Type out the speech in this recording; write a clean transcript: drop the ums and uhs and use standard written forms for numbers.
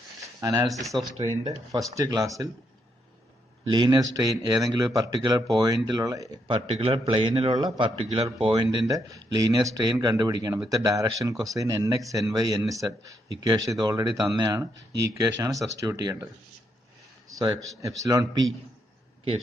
Analysis of സ്ട്രെയിന്റെ first ക്ലാസ്സിൽ linear strain, ഏതെങ്കിലും ഒരു പർട്ടിക്കുലർ പോയിന്റിലുള്ള, പർട്ടിക്കുലർ പ്ലെയിനിലുള്ള പർട്ടിക്കുലർ പോയിന്റിന്റെ ലീനിയർ സ്ട്രെയിൻ കണ്ടുപിടിക്കണം with direction cosine N x, N y, N z. Equation ഇത് already തന്നെയാണ്. ഈ ഇക്വേഷനാണ് സബ്സ്റ്റിറ്റ്യൂട്ട് ചെയ്യേണ്ടത്. So epsilon P.